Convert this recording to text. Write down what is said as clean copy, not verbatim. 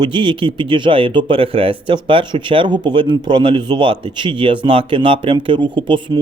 Водій, який під'їжджає до перехрестя, в першу чергу повинен проаналізувати, чи є знаки напрямки руху по смузі.